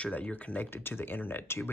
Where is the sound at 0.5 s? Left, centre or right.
Left.